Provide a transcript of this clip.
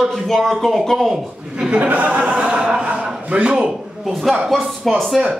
Qui voit un concombre. Mais yo, pour vrai, à quoi tu pensais?